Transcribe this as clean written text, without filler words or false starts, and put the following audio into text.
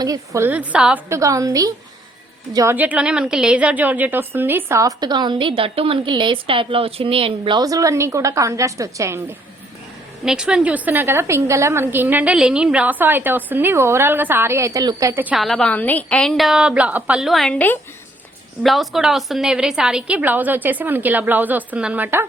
మనకి full soft గా ఉంది. జార్జెట్ లోనే మనకి లేజర్ జార్జెట్ వస్తుంది. సాఫ్ట్ గా ఉంది. దట్ మనకి లేస్ టైప్ లో వచ్చింది. అండ్ బ్లౌజులు అన్ని కూడా కాంట్రాస్ట్ వచ్చాయండి. నెక్స్ట్ వన్ చూస్తున్నా కదా, పింక్ కలర్. మనకి ఏంటంటే లెనిన్ బ్రాసో అయితే వస్తుంది. ఓవరాల్ గా సారీ అయితే లుక్ అయితే చాలా బాగుంది. అండ్ పళ్ళు అండ్ బ్లౌజ్ కూడా వస్తుంది. ఎవ్రీ సారీకి బ్లౌజ్ వచ్చేసి మనకి ఇలా బ్లౌజ్ వస్తుంది అనమాట.